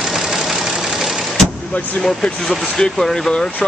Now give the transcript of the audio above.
If you'd like to see more pictures of this vehicle or any of our other trucks,